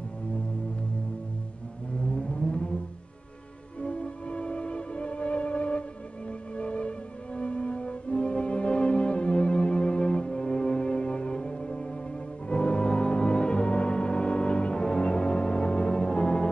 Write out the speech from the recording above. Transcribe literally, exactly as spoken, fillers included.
(no speech)